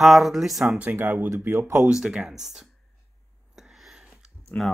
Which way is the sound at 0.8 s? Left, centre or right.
Right.